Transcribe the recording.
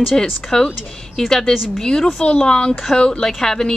To his coat. He's got this beautiful long coat like having